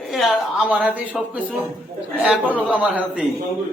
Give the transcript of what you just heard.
আমার হাতেই সবকিছু, এখনো আমার হাতেই।